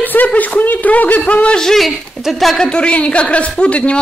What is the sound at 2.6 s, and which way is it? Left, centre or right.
A man's voice, left.